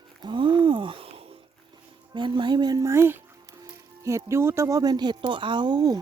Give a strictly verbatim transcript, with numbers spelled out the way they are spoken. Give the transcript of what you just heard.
อ๋อ แม่นไหมแม่นไหม เห็ดอยู่แต่ว่าเป็นเห็ดตัวเอา